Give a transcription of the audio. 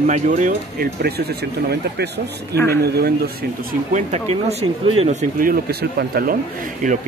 Mayoreo, el precio es de 190 pesos y menudeo en 250. ¿Qué nos incluye? Nos incluye lo que es el pantalón y lo que